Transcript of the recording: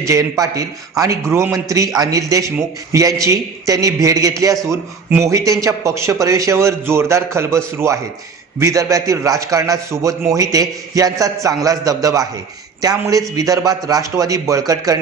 जयंत पाटील आणि गृहमंत्री अनिल देशमुख यांची त्यांनी भेट घेतली असून मोहितेंच्या पक्षप्रवेशावर जोरदार खलबत सुरू आहेत. विदर्भातील राजकारणात सुबोध मोहिते यांचा चांगलाच दबदबा आहे. त्यामुळेच विदर्भात राष्ट्रवादी बळकट करण्यात.